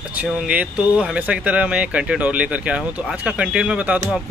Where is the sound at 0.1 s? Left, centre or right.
Centre.